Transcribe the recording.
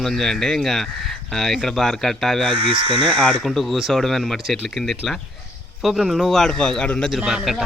చూడండి. ఇంకా ఇక్కడ బార్కట్ట అవి అవి గీసుకొని ఆడుకుంటూ కూర్చోవడమే అనమాట చెట్ల కింద ఇట్లా. పో ప్రేమ, నువ్వు ఆడుకో, ఆడు ఉండదు బార్కట్ట.